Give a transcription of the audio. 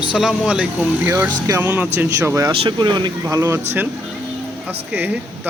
আসসালামু আলাইকুম ভিউয়ার্স, কেমন আছেন সবাই? আশা করি অনেক ভালো আছেন। আজকে।